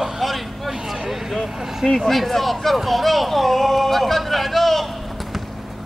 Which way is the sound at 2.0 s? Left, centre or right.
Centre.